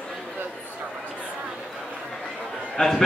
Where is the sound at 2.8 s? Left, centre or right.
Centre.